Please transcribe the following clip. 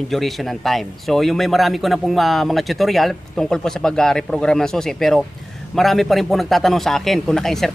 Duration ng time. So yung may marami ko na pong mga tutorial tungkol po sa pag-reprogram ng susi, pero marami pa rin po nagtatanong sa akin kung naka-insert.